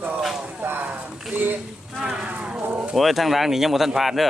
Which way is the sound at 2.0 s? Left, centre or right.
Centre.